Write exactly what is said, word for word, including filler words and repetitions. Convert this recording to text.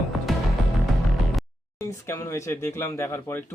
কেমন হয়েছে দেখলাম, দেখার পর একটু।